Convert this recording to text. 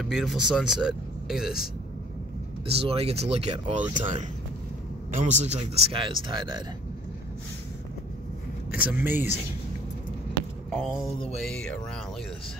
A beautiful sunset. Look at this. This is what I get to look at all the time. It almost looks like the sky is tie-dyed. It's amazing. All the way around. Look at this.